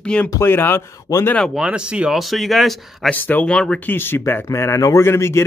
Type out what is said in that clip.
Being played out. One that I want to see also, you guys, I still want Rikishi back, man. I know we're going to be getting